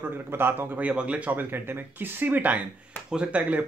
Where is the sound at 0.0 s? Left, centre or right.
Right.